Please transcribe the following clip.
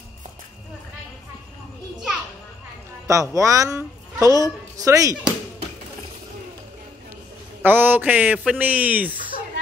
តោះ1 2 3 OK, finish.